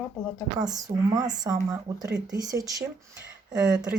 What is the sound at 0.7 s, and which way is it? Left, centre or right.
Speech, centre.